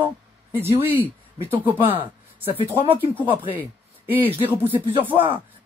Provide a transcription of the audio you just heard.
Il dit oui, mais ton copain, ça fait 3 mois qu'il me court après. Et je l'ai repoussé plusieurs fois.